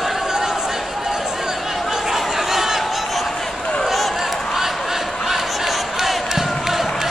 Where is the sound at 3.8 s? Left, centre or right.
Centre.